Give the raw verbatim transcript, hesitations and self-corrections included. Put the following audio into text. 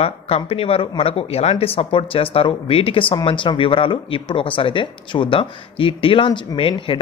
Company వారు మనకు ఎలాంటి సపోర్ట్ చేస్తారు, వీటికి సంబంధించిన వివరాలు ఇప్పుడు ఒకసారి అయితే చూద్దాం. ఈ tea lounge main head.